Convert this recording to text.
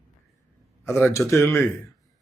ಅದರ ಜೊತೆಯಲ್ಲಿ.